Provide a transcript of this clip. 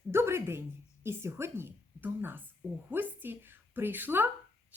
Добрий день! І сьогодні до нас у гості прийшла